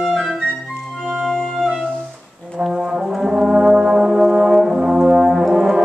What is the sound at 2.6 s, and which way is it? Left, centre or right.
Brass instrument, centre.